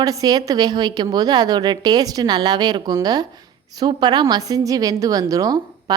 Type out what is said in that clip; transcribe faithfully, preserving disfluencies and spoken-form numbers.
சேர்த்து வேக வைக்கும்போது அதோட டேஸ்ட்டு நல்லாவே இருக்குங்க. சூப்பராக மசிஞ்சு வெந்து வந்துடும்.